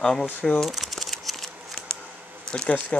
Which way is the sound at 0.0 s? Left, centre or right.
Centre.